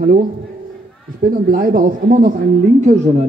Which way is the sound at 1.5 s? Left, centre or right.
Right.